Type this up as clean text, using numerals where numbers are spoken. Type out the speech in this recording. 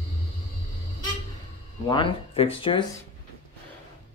One, fixtures.